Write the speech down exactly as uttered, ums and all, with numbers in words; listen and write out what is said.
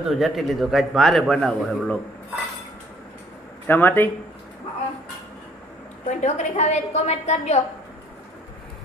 તો જટી લીધું કાંઈ મારે બનાવવો હે વ્લોગ ટમાટી. કોઈ ઢોકળી ખાવે તો કોમેન્ટ કરજો.